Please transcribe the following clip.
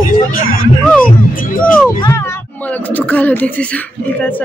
मलाई कस्तो कालो देख्दैछ। यता छ।